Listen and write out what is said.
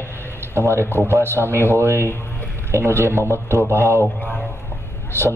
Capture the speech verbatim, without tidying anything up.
અમારે કૃપા સ્વામી હોય, એનો જે મમત્વ ભાવ.